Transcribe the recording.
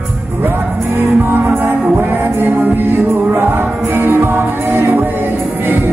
Rock me, mama, like a wagon wheel. Rock me, mama, any way you feel.